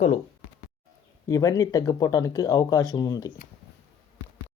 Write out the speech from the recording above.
ఇవన్నీ తగ్గిపోవటానికి అవకాశం ఉంది.